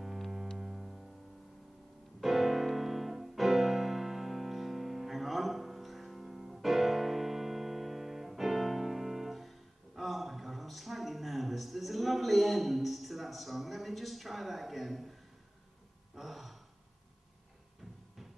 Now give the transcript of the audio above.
Hang on. Oh my God, I'm slightly nervous. There's a lovely end to that song. Let me just try that again. Oh.